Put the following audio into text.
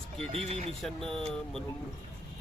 KDV mission म्हणून.